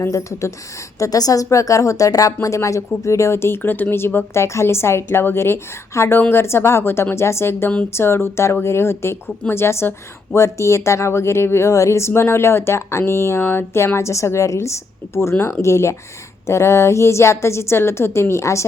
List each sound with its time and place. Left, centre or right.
0.1 s a woman's voice: left